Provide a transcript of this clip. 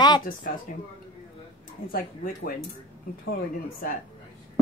It's disgusting. It's like liquid. It totally didn't set.